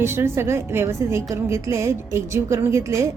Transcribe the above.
मिश्रण सगळं व्यवस्थित हे करून घेतले, एकजीव करून घेतले.